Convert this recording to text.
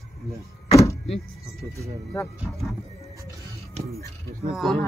ले।